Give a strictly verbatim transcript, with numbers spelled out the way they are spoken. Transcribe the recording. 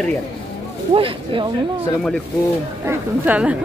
Riyal. Wah, ya Allah. Assalamualaikum. Waalaikumsalam.